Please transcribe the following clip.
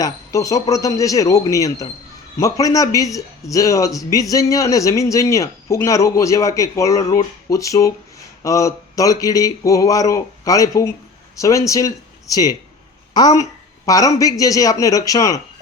તો સૌપ્રથમ જે છે રોગ નિયંત્રણ. મગફળીના બીજજન્ય અને જમીનજન્ય ફૂગના રોગો જેવા કે કોલર રૂટ, ઉત્સુક, તળકીડી, કોહવારો, કાળી ફૂગ સંવેદનશીલ છે. આમ પ્રારંભિક જે છે આપણે રક્ષણ.